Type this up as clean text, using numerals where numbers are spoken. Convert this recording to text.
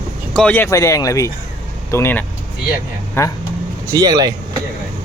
ก็แยกไฟแดงเลยพี่ ตรงนี้นะ สี่แยกเนี่ย ฮะสี่แยกอะไร สี่แยกอะไร